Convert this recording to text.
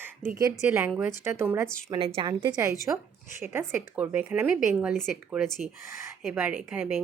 দিকের যে ল্যাঙ্গুয়েজটা তোমরা মানে জানতে চাইছো সেটা সেট করবে। এখানে আমি বেঙ্গলি সেট করেছি। এবার এখানে।